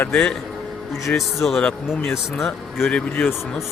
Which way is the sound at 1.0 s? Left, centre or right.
Centre.